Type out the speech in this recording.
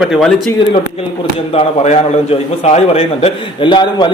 പറ്റി വലിച്ചു കീറി ഒട്ടിക്കലിനെ കുറിച്ച് എന്താണ് പറയാനുള്ളതെന്ന് ചോദിക്കുമ്പോൾ സായി പറയുന്നുണ്ട്, എല്ലാവരും.